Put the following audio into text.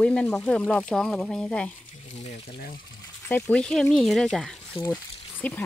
ปุ๋ยแม่นบ่เพิ่มรอบสองแล้วบ่พ่อใหญ่ไส้ แล้วกำลัง ใส่ปุ๋ยเคมีอยู่เด้อจ้ะ สูตร